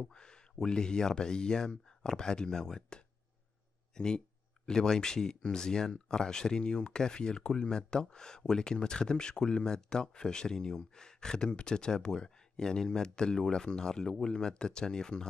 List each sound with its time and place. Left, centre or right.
0.0 s speech: left